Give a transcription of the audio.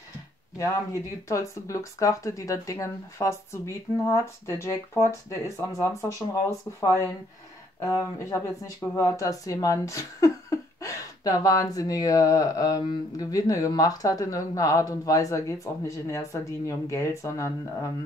Wir haben hier die tollste Glückskarte, die das Ding fast zu bieten hat. Der Jackpot, der ist am Samstag schon rausgefallen. Ich habe jetzt nicht gehört, dass jemand da wahnsinnige Gewinne gemacht hat in irgendeiner Art und Weise. Da geht es auch nicht in erster Linie um Geld, sondern